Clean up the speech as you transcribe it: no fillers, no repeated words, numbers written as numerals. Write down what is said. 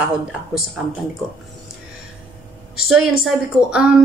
Ako sa company ko. So, yun, sabi ko,